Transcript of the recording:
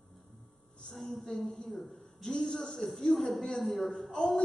Same thing here. Jesus, if you had been here, only